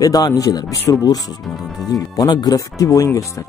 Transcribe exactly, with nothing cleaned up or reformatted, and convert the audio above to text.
Ve daha niceler. Bir sürü bulursunuz bunlardan dediğim gibi. Bana grafikli bir oyun göster.